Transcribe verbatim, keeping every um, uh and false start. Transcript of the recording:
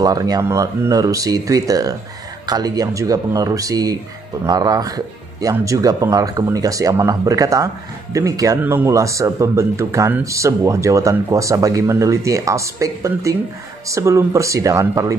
Menerusi Twitter. Khalid yang juga pengerusi pengarah yang juga pengarah komunikasi Amanah berkata demikian mengulas pembentukan sebuah jawatan kuasa bagi meneliti aspek penting sebelum persidangan parlimen.